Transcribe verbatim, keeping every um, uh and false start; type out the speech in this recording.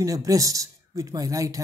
Her breasts with my right hand.